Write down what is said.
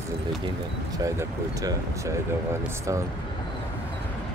زندگی نه، چای د کویټه، چای د افغانستان.